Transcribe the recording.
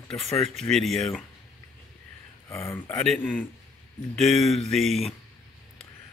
The first video, I didn't do the